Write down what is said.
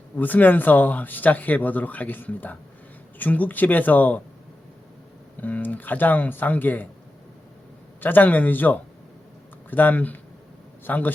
웃으면서 시작해 보도록 하겠습니다. 중국집에서 가장 싼 게 짜장면이죠. 그 다음 싼 것이.